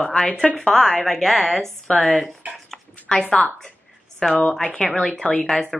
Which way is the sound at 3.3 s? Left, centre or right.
Centre.